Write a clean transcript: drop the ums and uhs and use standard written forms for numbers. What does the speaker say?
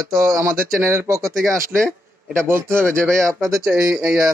তো আমাদের চ্যানেলের পক্ষ থেকে আসলে এটা বলতে হবে যে ভাই আপনাদের।